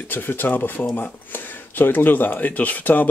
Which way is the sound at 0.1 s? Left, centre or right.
Left.